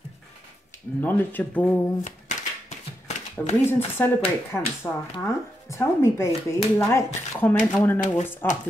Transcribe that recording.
Knowledgeable. A reason to celebrate, Cancer, huh? Tell me, baby. Like, comment. I want to know what's up.